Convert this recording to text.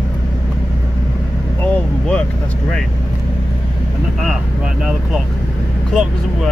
All of them work, that's great. And right now the clock. Clock doesn't work.